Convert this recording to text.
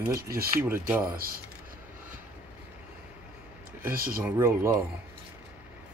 And this, you can see what it does. This is on real low.